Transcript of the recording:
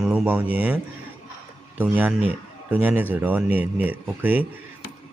လုံးပေါင်းခြင်း3ည2 3ည2ဆိုတော့2 2 Okay။